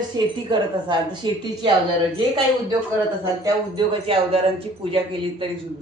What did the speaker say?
शेती करत असाल तर शेतीची अवजारं, जे काही उद्योग करत असाल त्या उद्योगाची अवजारांची पूजा केली तरी सुद्धा.